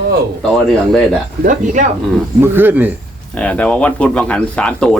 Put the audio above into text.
ต่อเนื่องเลยน่ะ เด็กอีกแล้ว เมื่อคืนนี่ เออ แต่ว่าวันพุธบางหันสามตัว